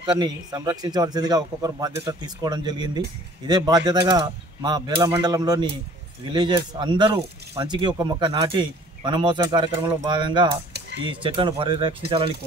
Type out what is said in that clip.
మొక్కని సంరక్షించవలసిందిగా ఒక్కొక్కరు బాధ్యత తీసుకోవడం జరిగింది. ఇదే బాధ్యతగా మా బేల మండలంలోని విలేజెస్ అందరూ మంచికి ఒక మొక్క నాటి వనమహోత్సవం కార్యక్రమంలో భాగంగా ఈ చెట్లను పరిరక్షించాలని.